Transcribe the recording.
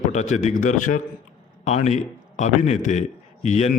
चित्रपटाचे दिग्दर्शक आणि अभिनेते एन.